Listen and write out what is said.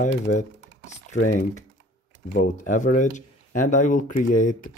Private string vote average, and I will create